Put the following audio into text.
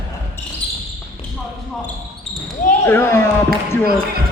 야, 박지원.